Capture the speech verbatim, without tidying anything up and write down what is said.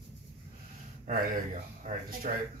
All right, there you go. All right, just try it.